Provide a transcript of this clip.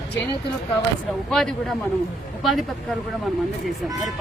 చేనేతలకు కావాల్సిన ఉపాధి కూడా మనం, ఉపాధి పథకాలు కూడా మనం అందజేశాం. మరి.